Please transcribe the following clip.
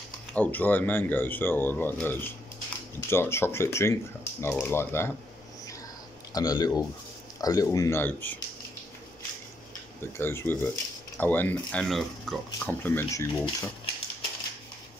Oh, dry mangoes. Oh, I like those. Dark chocolate drink. No, I like that. And a little note that goes with it. Oh, and I've got complimentary water.